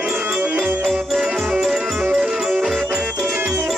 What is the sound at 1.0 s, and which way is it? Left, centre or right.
Music, centre.